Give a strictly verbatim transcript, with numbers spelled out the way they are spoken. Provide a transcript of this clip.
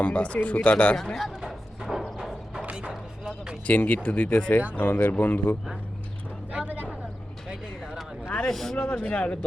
লম্বা সুতাটা চেন গিট্টু দিতেছে আমাদের বন্ধু। আরে।